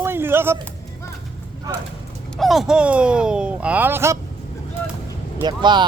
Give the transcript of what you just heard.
ไม่เหลือครับ โอ้โห เอาละครับ เรียกว่า